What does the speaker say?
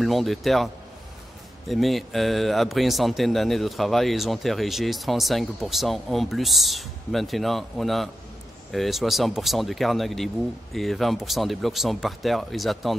De terre. Mais après une centaine d'années de travail, ils ont érigé 35% en plus. Maintenant, on a 60% de Karnak debout et 20% des blocs sont par terre. Ils attendent.